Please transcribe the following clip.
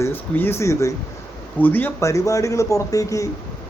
Squeeze ചെയ്ത് പുതിയ പരിപാടികൾ പുറത്തേക്ക്.